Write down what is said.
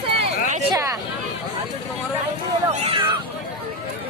अच्छा।